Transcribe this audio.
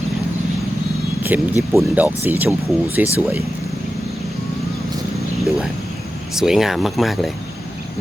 เข็มญี่ปุ่นดอกสีชมพูสวยๆ ดูฮะ สวยงามมากๆเลย